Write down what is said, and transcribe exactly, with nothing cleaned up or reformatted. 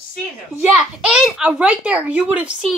Seen him. Yeah, and uh, right there you would have seen.